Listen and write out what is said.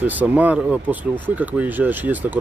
Самар, после Уфы, как выезжаешь, есть такой